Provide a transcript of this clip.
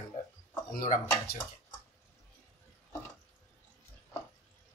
ഒന്നുകൂടെ നമുക്ക് അടച്ചു വയ്ക്കാം.